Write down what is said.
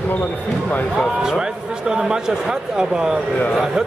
Immer mal eine Field-Mannschaft, ne? Ich weiß jetzt nicht, ob eine Mannschaft hat, aber da hört